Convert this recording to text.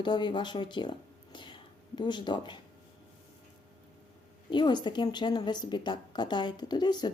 Будові вашого тіла. Дуже добре. І ось таким чином ви собі так катаєте туди-сюди.